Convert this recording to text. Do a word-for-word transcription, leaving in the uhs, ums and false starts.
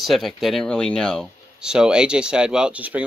They didn't really know. So A J said, well, just bring